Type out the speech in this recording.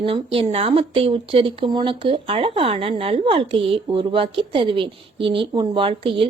என் நாமத்தை உச்சரிக்கும் உனக்கு அழகான நல்வாழ்க்கையை உருவாக்கி தருவேன். இனி உன் வாழ்க்கையில்